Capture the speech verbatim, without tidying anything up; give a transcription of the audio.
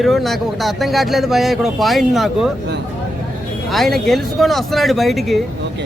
మీరు నాకు ఒకటి అర్థం కావట్లేదు భయ్య, ఇక్కడ పాయింట్ నాకు. ఆయన గెలుచుకొని వస్తున్నాడు బయటికి. ఓకే.